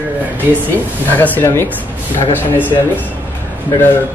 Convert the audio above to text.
DSC Dhaka ceramics, Dhaka Shanghai ceramics, এটার।